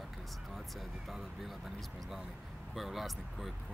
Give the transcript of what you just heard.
Dakle, situacija je do tada bila da nismo znali ko je vlasnik, ko je.